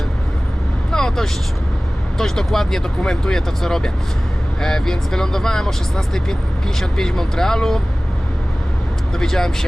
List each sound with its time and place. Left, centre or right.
0.9 s vehicle: centre
2.1 s speech: centre
6.7 s speech: centre
9.1 s speech: centre